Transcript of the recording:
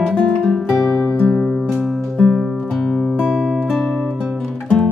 (no speech)